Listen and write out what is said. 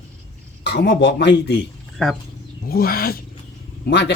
เขามาบอกไม่ดี ครับ ว้าย มาจา